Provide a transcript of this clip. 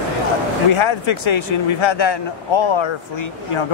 We had fixation. We've had that in all our fleet, you know,